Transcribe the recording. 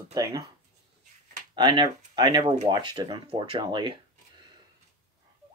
Thing. I never watched it, unfortunately.